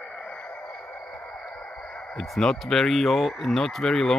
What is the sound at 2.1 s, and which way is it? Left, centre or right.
Speech, centre.